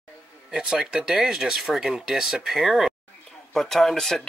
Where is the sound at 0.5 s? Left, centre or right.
Centre.